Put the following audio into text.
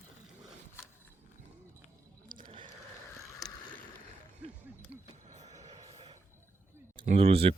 Друзі,